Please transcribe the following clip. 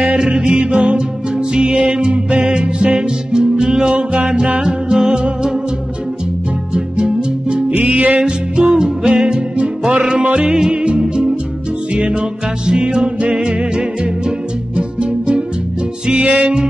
Perdido 100 veces lo ganado y estuve por morir 100 ocasiones. 100.